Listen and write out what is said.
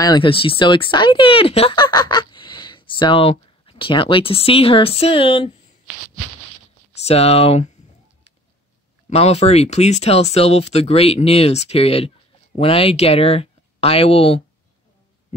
Because she's so excited. So, I can't wait to see her soon. So, Mama Furby, please tell Silverwolf the great news, period. When I get her, I will